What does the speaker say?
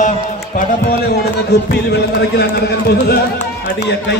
പട പോലെ ഓടുന്ന കുപ്പിയിൽ വെള്ളം നിറയ്ക്കലാണ് നടക്കാൻ പോകുന്നത്. അടിയെ കൈ.